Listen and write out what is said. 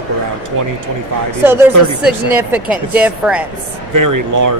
Around 20, 25. So there's a significant difference. Very large.